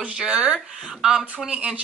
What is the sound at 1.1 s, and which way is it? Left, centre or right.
Speech, right.